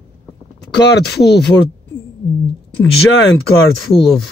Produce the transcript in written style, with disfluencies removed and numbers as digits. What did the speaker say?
Cart full for giant cart full of